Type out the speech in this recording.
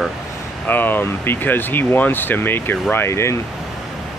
Because he wants to make it right. And